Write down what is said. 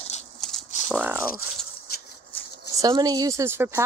Wow. So many uses for